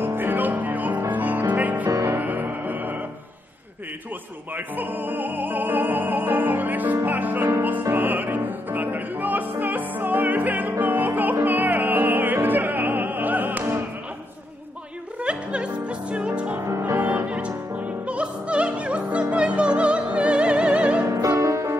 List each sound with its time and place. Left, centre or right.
0.0 s music: right
4.6 s opera: right
7.8 s music: right
11.4 s opera: right
15.2 s music: centre
16.5 s music: right
17.3 s music: centre
21.1 s music: right